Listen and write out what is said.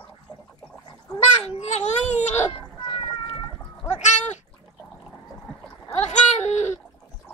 Bang, bukan. Bukan.